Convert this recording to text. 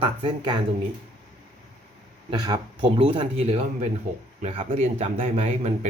ตัดเส้นแกนตรงนี้ นะครับ ผมรู้ทันทีเลยว่ามันเป็น 6 นะครับ นักเรียนจำได้ไหมมันเป็น